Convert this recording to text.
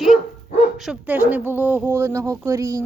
Щоб теж не було оголеного коріння.